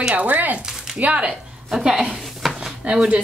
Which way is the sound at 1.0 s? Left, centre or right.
Right.